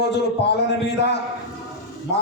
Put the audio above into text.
రోజులు పాలన మీద.